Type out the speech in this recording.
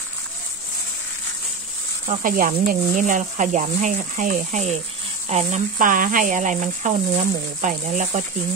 พอขยำอย่างนี้แล้วขยำให้ น้ำปลาให้อะไรมันเข้าเนื้อหมูไปแล้วก็ทิ้ง